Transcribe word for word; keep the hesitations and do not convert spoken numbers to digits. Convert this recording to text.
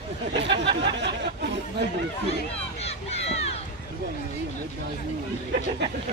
Maybe.